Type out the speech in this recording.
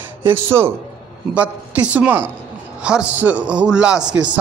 132वां हर्ष उल्लास के साथ।